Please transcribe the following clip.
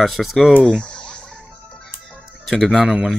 Let's go. Took it down in one.